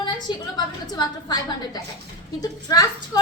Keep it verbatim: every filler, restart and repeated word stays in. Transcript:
নেন সেগুলো পাবেন হচ্ছে মাত্র ফাইভ হান্ড্রেড টাকায়। কিন্তু ট্রাস্ট।